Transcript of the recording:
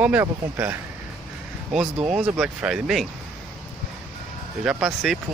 Qual é melhor pra comprar? 11 do 11 ou Black Friday? Bem, eu já passei por